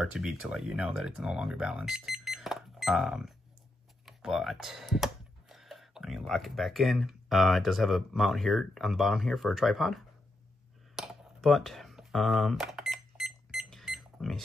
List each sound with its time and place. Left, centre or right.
0.0 s speech: centre
11.0 s typing: centre